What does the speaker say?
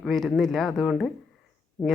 വരുന്നില്ല. അതുകൊണ്ട്.